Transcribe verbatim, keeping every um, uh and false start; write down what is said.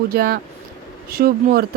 पूजा, शुभ मुहूर्त.